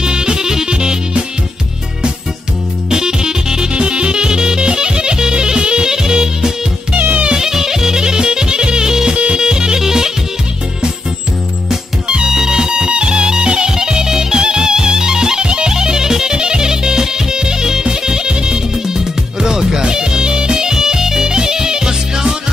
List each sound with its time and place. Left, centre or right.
0.0 s music: right
0.7 s music: right
2.9 s music: right
3.7 s music: right
9.1 s music: right
9.4 s music: right
12.3 s music: right